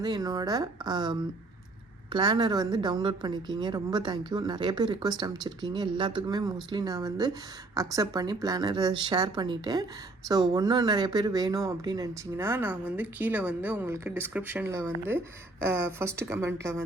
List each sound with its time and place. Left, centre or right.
0.0 s speech: centre
2.1 s a woman's voice: centre